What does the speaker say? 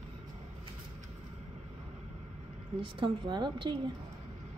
And this comes right up to you.